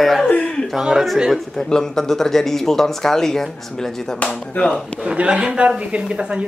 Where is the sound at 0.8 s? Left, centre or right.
Centre.